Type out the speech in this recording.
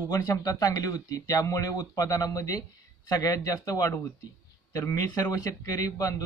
उगवण क्षमता चांगली होती, त्यामुळे उत्पादनामध्ये सगळ्यात जास्त वाढ होती. तर मी सर्व शेतकरी बांधव.